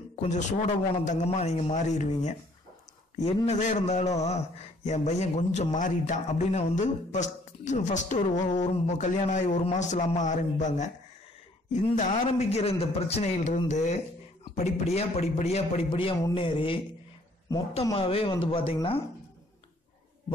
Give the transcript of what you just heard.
கொஞ்சம் சோட போன தங்கமாக நீங்கள் மாறிடுவீங்க. என்னதே இருந்தாலும் என் பையன் கொஞ்சம் மாறிட்டான் அப்படின்னு வந்து ஃபஸ்ட்டு ஒரு கல்யாணம் ஆகி ஒரு மாதத்துல அம்மா ஆரம்பிப்பாங்க. இந்த ஆரம்பிக்கிற இந்த பிரச்சனையிலிருந்து படிப்படியாக படிப்படியாக படிப்படியாக முன்னேறி மொத்தமாகவே வந்து பார்த்திங்கன்னா.